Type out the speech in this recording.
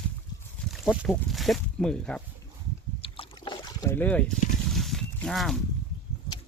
ปลดทุกข์ 7 มื้อครับ ไปเลย งาม